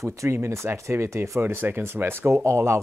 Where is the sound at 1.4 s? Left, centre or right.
Right.